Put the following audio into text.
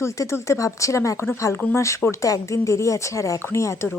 তুলতে তুলতে ভাবছিলাম এখনও ফাল্গুন মাস পড়তে একদিন দেরি আছে আর এখনই এত রোদ।